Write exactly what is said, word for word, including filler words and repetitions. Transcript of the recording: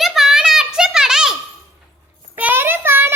பெரும்பாணாற்றுப்படை. பெரும்பாண.